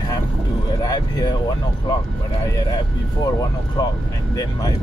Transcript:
Have to arrive here 1 o'clock, but I arrived before 1 o'clock, and then my